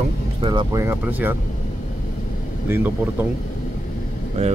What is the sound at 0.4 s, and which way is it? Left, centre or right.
Speech, centre.